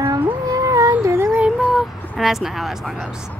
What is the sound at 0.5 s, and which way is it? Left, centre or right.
Music, right.